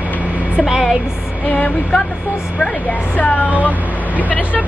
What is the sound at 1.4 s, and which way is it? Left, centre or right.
Speech, left.